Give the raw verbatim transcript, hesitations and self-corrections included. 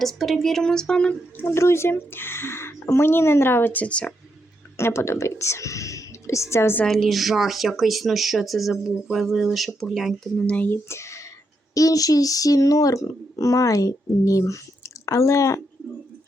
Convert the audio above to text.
Зараз перевіримо з вами, друзі. Мені не нравится ця. Не подобається. Ось це взагалі жах якийсь, ну що це за буква? Ви лише погляньте на неї. Інші всі нормальні, але.